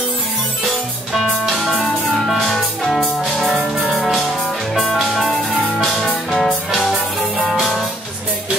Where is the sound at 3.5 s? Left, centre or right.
Centre.